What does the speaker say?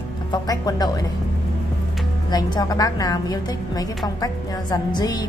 Phong cách quân đội này, dành cho các bác nào mà yêu thích mấy cái phong cách dằn di.